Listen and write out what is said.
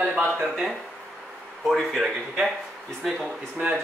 पहले बात करते हैं पोरीफेरा की, ठीक है। इसमें।